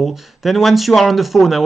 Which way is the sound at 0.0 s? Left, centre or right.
Centre.